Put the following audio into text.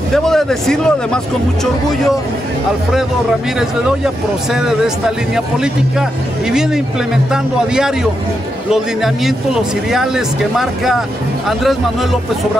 Debo de decirlo además con mucho orgullo, Alfredo Ramírez Bedolla procede de esta línea política y viene implementando a diario los lineamientos, los ideales que marca Andrés Manuel López Obrador.